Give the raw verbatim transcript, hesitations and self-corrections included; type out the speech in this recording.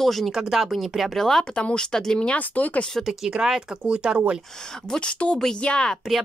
Тоже никогда бы не приобрела, потому что для меня стойкость все-таки играет какую-то роль. Вот чтобы я приобрела